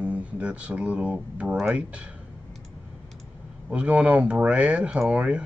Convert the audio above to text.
That's a little bright. What's going on, Brad? How are you?